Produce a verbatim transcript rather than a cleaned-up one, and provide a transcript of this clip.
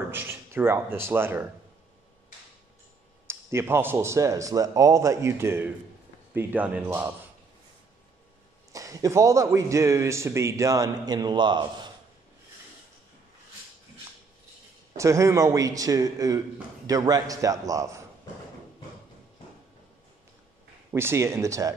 Throughout this letter. The apostle says, let all that you do be done in love. If all that we do is to be done in love, to whom are we to direct that love? We see it in the text.